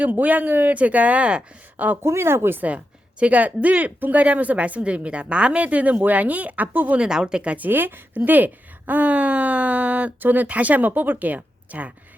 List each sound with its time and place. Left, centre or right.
0.0 s speech: right
1.7 s speech: right
2.0 s speech: right
2.6 s speech: right
7.0 s a woman's voice: centre
7.5 s a woman's voice: right